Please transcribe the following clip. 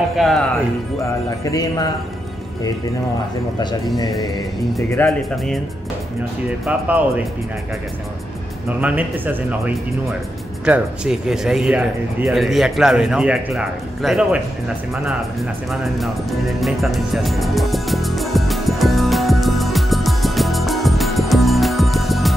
A la crema, hacemos tallarines integrales también, gnocchi de papa o de espinaca que hacemos. Normalmente se hacen los 29. Claro, sí, que es ahí el día clave, ¿no? El día clave. Claro. Pero bueno, en la semana, en el mes también se hace.